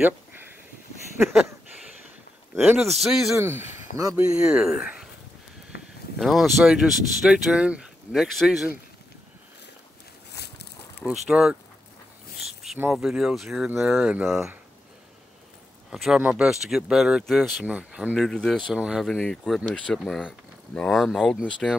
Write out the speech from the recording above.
Yep. The end of the season might be here. And I want to say, just stay tuned. Next season, we'll start small videos here and there, and I'll try my best to get better at this. I'm new to this. I don't have any equipment except my arm holding this damn